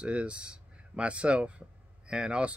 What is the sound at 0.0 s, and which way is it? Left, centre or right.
Speech, right.